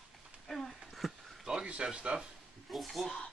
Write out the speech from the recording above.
Doggies have stuff. Pull, pull.